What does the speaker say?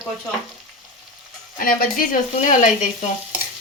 છો. અને બધી જ વસ્તુને હલાવી દઈશું.